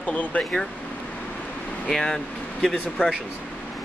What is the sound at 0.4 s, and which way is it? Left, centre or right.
Speech, centre.